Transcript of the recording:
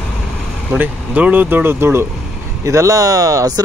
ನೋಡಿ, ಧೂಳು ಧೂಳು ಧೂಳು. ಇದೆಲ್ಲ ಹಸಿರು.